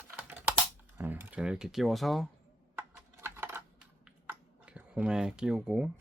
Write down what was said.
네, 저는 이렇게 끼워서 이렇게 홈에 끼우고.